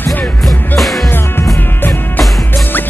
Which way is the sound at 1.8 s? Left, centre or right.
Left.